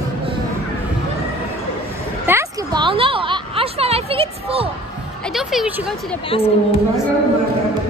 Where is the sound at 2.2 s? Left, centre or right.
Centre.